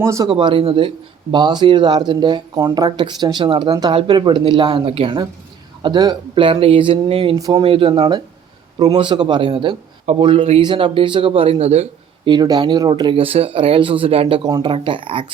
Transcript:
റൂമേഴ്സൊക്കെ പറയുന്നത് ബാഴ്സ ഈ ഒരു താരത്തിന്റെ കോൺട്രാക്ട് എക്സ്റ്റൻഷൻ നടത്താൻ താല്പര്യപ്പെടുന്നില്ല എന്നൊക്കെയാണ്. അത് പ്ലെയറിന്റെ ഏജൻറ്റിനെ ഇൻഫോം ചെയ്തു എന്നാണ് റൂമേഴ്സൊക്കെ പറയുന്നത്. അപ്പോൾ റീസെൻറ്റ് അപ്ഡേറ്റ്സൊക്കെ പറയുന്നത് ഈ ഒരു ഡാനി റോഡ്രിഗസ് റയൽ സോസിഡാഡിന്റെ കോൺട്രാക്ട്